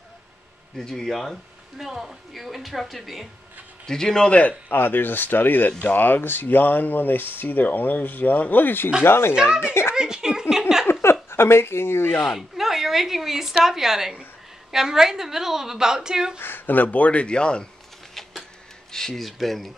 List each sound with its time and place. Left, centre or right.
0.7 s speech: centre
1.8 s a woman's voice: centre
3.8 s speech: centre
4.3 s speech: left
4.7 s speech: left
9.0 s speech: left
9.3 s a woman's voice: centre
9.9 s a sound: centre
10.9 s a sound: left
12.2 s a woman's voice: centre
16.3 s speech: left; by 17.6 s centre
18.9 s a woman's voice: centre